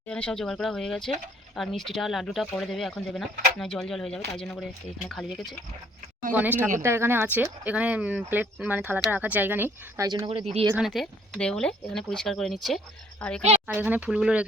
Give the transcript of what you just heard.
এখানে সব জোগাড় করা হয়ে গেছে। আর মিষ্টিটা লাড্ডুটা পরে দেবে, এখন দেবে না, নয় জল জল হয়ে যাবে, তাই জন্য করে এখানে খালি রেখেছে। গণেশ ঠাকুরটা এখানে আছে, এখানে প্লেট মানে থালাটা রাখার জায়গা নেই, তাই জন্য করে দিদি এখানেতে দেবে বলে এখানে পরিষ্কার করে নিচ্ছে। আর এখানে ফুলগুলো রেখে।